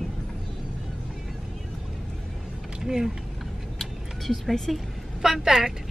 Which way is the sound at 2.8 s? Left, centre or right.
Centre.